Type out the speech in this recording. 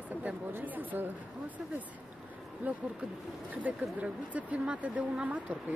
Să te abonezi, o să vezi locuri cât de cât drăguțe filmate de un amator, că